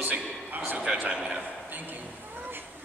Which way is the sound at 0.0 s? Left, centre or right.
Right.